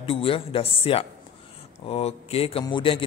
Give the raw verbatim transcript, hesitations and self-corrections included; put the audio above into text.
Ya, dah siap. Okey, kemudian kita